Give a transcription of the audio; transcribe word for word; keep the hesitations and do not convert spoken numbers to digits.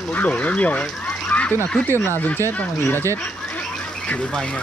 Nó đổ nó nhiều ấy. Tức là cứ tiêm là rừng chết, xong rồi nghỉ là chết. Chỉ được vài ngày.